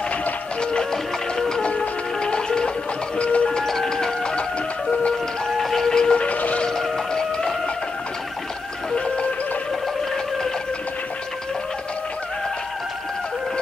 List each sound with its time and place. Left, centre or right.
0.6 s music: centre
6.2 s music: left
6.7 s music: centre
8.9 s music: centre